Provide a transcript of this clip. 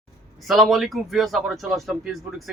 আসসালামু আলাইকুম ভিউয়ার্স, আবারও চলে আসলাম পিএস বুটিক্সে।